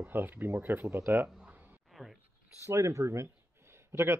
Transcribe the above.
I'll have to be more careful about that. All right, slight improvement. I took out